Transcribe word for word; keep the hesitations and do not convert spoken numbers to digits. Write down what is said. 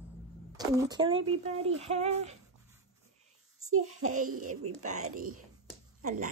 Can you tell everybody hi? Say hey, everybody. I like.